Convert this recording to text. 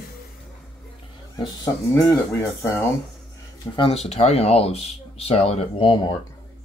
This is something new that we have found. We found this Italian olive salad at Walmart.